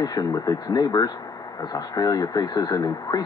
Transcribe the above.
With its neighbors as Australia faces an increasing